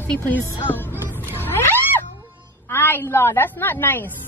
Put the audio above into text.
Please. Oh. I law, that's not nice.